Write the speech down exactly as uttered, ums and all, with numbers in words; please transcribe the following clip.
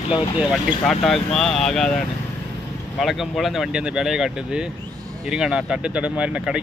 வீட்டில் வந்து வண்டி ஸ்டார்ட் ஆகுமா ஆகாதான்னு வழக்கம் போல் அந்த வண்டி அந்த வேலையை காட்டுது. இருங்க, நான் தட்டு தடுமாறி நான் கடைக்கு.